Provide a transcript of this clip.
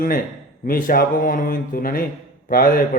మీ శాపము అనుభవింతునని ప్రాధేయపడి.